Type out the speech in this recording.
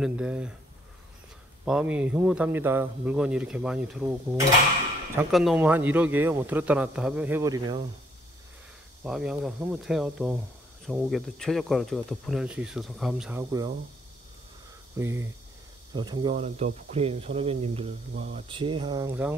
근데 마음이 흐뭇합니다. 물건이 이렇게 많이 들어오고 잠깐 넘으면 한 1억이에요. 뭐 들었다 놨다 해버리면 마음이 항상 흐뭇해요. 또 전국에도 최저가로 제가 또 보낼 수 있어서 감사하고요. 우리 존경하는 또 포크레인 선후배님들과 같이 항상.